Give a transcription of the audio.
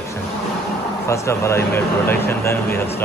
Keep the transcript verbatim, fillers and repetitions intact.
First of all, I made protection, then we have started.